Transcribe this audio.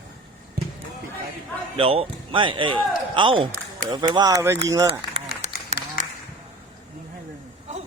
เดี๋ยวไม่เอ้ยเอ้าเดี๋ยวไปว่าไปยิงแล้ว ยิงให้เลย